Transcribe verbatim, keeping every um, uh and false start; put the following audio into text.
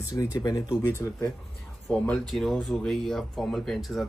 नीचे पहने तो भी अच्छा लगता है। फॉर्मल चिनोज हो गई या फॉर्मल पैंट्स के साथ।